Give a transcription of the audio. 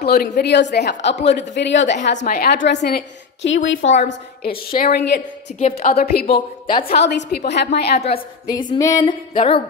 Uploading videos. They have uploaded the video that has my address in it. Kiwi Farms is sharing it to give to other people. That's how these people have my address. These men that are